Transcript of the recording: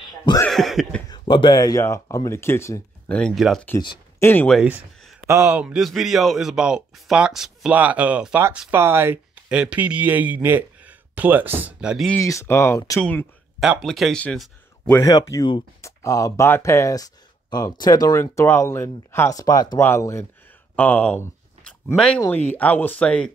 My bad, y'all. I'm in the kitchen. I didn't get out the kitchen. Anyways, this video is about FoxFi and PdaNet Plus. Now, these two applications will help you bypass tethering, throttling, hotspot throttling. Mainly, I will say